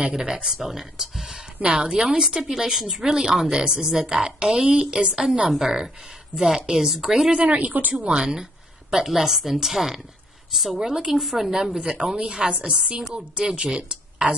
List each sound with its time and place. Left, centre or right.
0.1 s a woman's voice: centre
1.6 s a woman's voice: centre
3.1 s a woman's voice: centre
7.5 s speech: right
8.0 s a woman's voice: centre